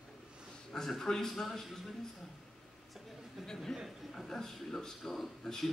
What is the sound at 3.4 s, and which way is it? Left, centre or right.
A man's voice, centre.